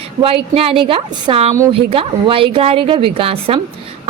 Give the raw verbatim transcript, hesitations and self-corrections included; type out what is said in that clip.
വൈജ്ഞാനിക, സാമൂഹിക, വൈകാരിക വികാസം.